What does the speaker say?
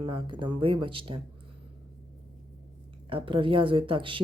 Накидом, вибачте. А пров'язую так ще.